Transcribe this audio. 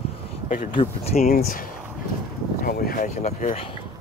Like a group of teens probably hiking up here.